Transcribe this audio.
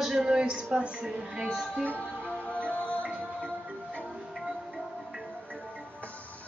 Je n'ose pas rester.